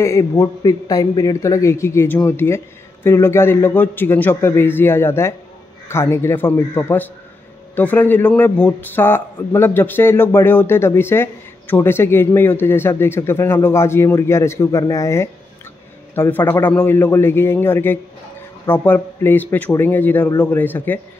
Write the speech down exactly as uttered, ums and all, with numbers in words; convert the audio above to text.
बहुत time period तक एक ही केज में होती है। फिर उन लोग के बाद इन लोग को चिकन शॉप पे भेज दिया जाता है खाने के लिए for meet purpose. तो फ्रेंड्स, इन लोग ने बहुत सा मतलब जब से इन लोग बड़े होते हैं तभी से छोटे से केज में ही होते हैं। जैसे आप देख सकते हो फ्रेंड्स, हम लोग आज ये मुर्गियाँ रेस्क्यू करने आए हैं। तो अभी फटाफट हम लोग इन लोगों को लेके जाएंगे और एक प्रॉपर प्लेस पे छोड़ेंगे जिधर उन लोग रह सके।